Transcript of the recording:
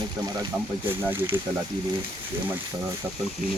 તમારા ગ્રામ પંચાયતના જે તે તલાટીને તેમજ સરપંચશ્રીને.